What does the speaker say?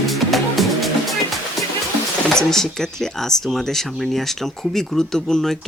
শ্রেণীর শিক্ষার্থী, আজ তোমাদের সামনে নিয়ে আসলাম খুবই গুরুত্বপূর্ণ একটি।